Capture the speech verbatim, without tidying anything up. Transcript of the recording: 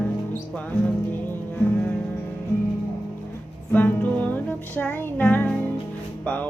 ความดีงาม ฝากตัวรับใช้นายเป่า